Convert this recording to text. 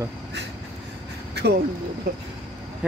कौन?